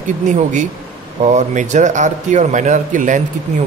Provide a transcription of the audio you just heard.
कितनी होगी और मेजर आर्क की और माइनर आर्क की लेंथ कितनी होगी।